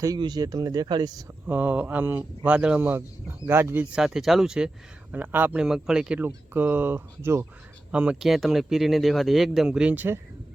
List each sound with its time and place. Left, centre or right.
0.0 s speech: right
1.5 s speech: right
2.6 s speech: centre
2.8 s speech: right
3.9 s speech: centre
5.1 s speech: right
5.5 s speech: centre
6.1 s speech: right
7.9 s speech: centre
8.2 s speech: centre
9.9 s speech: right